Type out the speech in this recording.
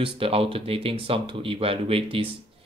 Use the alternating sum to evaluate this.